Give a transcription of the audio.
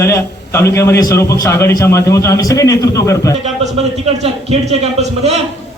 झाल्या तालुक्यामध्ये सर्वपक्ष आघाडीच्या माध्यमातून आम्ही सगळे नेतृत्व करतोय. कॅम्पसमध्ये, तिकडच्या खेडच्या कॅम्पसमध्ये.